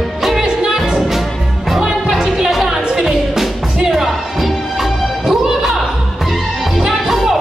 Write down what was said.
There is not one particular dance for the Vera. Whoever can come up.